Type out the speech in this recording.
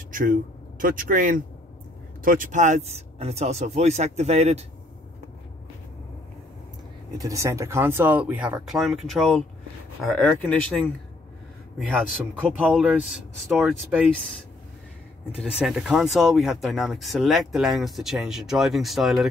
Through touchscreen, touch pads, and it's also voice activated. Into the center console, we have our climate control, our air conditioning, we have some cup holders, storage space. Into the center console, we have dynamic select, allowing us to change the driving style of the